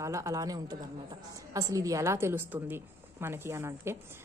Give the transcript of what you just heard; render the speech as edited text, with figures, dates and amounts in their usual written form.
అలానే ఉంటుంది అనమాట. అసలు ఇది ఎలా తెలుస్తుంది మనకి అని అంటే,